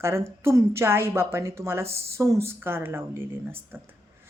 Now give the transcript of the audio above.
कारण तुमच्या आईबापाने तुम्हाला संस्कार लावलेले नसतात.